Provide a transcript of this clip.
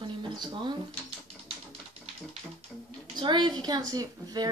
20 minutes long. Sorry if you can't see it very.